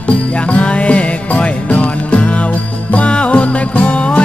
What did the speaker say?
อย่าให้คอยนอนหนาวเฝ้าแต่คอย